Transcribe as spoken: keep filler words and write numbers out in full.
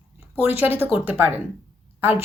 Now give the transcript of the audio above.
পরিচালিত করতে পারেন। আর।